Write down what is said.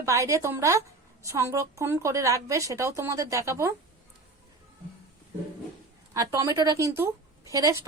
বাইরে তোমরা সংরক্ষণ করে রাখবে সেটাও তোমাদের দেখাবো। আর টমেটোটা কিন্তু ফ্রেশ।